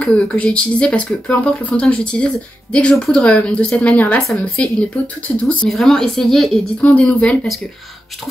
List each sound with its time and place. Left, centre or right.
0.0 s speech: centre
5.7 s speech: centre
6.8 s speech: centre